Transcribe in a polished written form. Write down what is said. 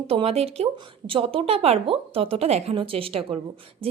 তোমাদেরকেও যতটা পারবো ততটা দেখানোর চেষ্টা করব যে।